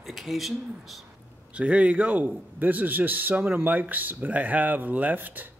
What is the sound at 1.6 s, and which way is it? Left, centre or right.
A man's voice, centre.